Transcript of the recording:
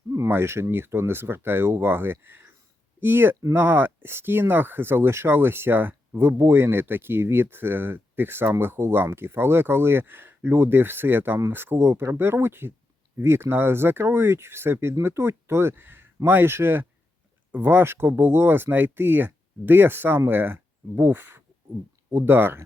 Майже ніхто не звертає уваги. І на стінах залишалися вибоїни такі від тих самих уламків. Але коли люди все там скло приберуть, вікна закроють, все підметуть, то майже важко було знайти, де саме був удар.